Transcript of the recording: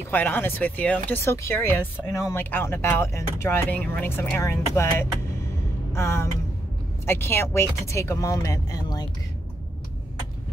Quite honest with you, I'm just so curious. I know I'm like out and about and driving and running some errands, but I can't wait to take a moment and like